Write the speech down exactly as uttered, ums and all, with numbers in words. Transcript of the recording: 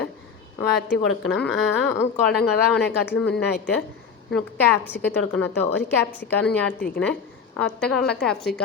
വഴറ്റി കൊടുക്കണം. ആ ഗോൾഡൻ കളർ ആവണേക്കാട്ടിലും മുന്നായിട്ട് നമുക്ക് ക്യാപ്സിക്കം ഇട്ട് കൊടുക്കണം കേട്ടോ. ഒരു ക്യാപ്സിക്കാണ് ഞാൻ എടുത്തിരിക്കണേ. ഒറ്റ കളറുള്ള ക്യാപ്സിക്കം.